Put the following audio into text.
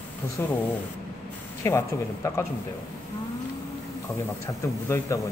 붓으로 캡 앞쪽에 좀 닦아주면 돼요. 거기에 막 잔뜩 묻어있다 보니까.